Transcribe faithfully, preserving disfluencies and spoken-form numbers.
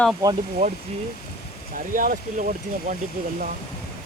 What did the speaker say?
போண்டிப்பு ஓடிச்சு, சரியான ஸ்பீடில் ஓடிச்சுங்க போண்டிப்பு வெள்ளம்.